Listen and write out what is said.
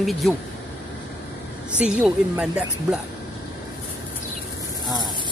Video. See you in my next vlog.